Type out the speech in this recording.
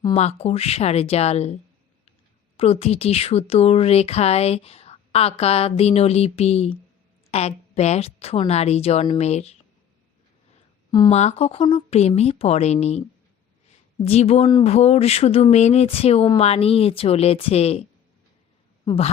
মাকড়সার জাল। প্রতিটি সুতোর রেখায় আঁকা দিনলিপি এক ব্যর্থ নারী জন্মের। মা কখনো প্রেমে পড়েনি, জীবনভর শুধু মেনেছে ও মানিয়ে চলেছে।